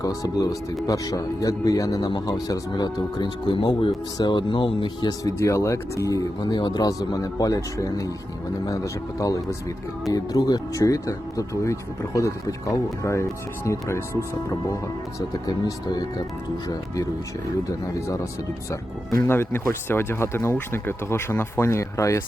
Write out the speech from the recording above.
Особливостей. Перша, як би я не намагався розмовляти українською мовою, все одно в них є свій діалект, і вони одразу мене палять, що я не їхній. Вони мене навіть питали, ви звідки. І друге, чуєте? Тобто уявіть, ви приходите пить каву, грають пісні про Ісуса, про Бога. Це таке місто, яке дуже віруюче. Люди навіть зараз ідуть в церкву. Мені навіть не хочеться одягати наушники, того що на фоні грає.